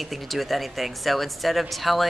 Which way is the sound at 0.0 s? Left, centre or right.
Centre.